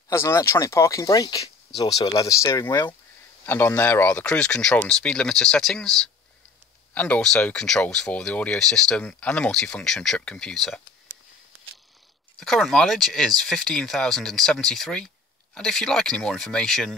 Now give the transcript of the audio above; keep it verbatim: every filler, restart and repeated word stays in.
Has an electronic parking brake, there's also a leather steering wheel, and on there are the cruise control and speed limiter settings, and also controls for the audio system and the multifunction trip computer. The current mileage is fifteen thousand and seventy-three, and if you'd like any more information,